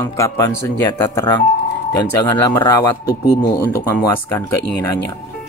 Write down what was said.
Kelengkapan senjata terang, dan janganlah merawat tubuhmu untuk memuaskan keinginannya.